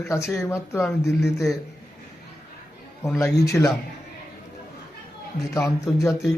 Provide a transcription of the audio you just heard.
কাছে এইমাত্র আমি দিল্লিতে ফোন লাগিয়েছিলাম, যেটা আন্তর্জাতিক।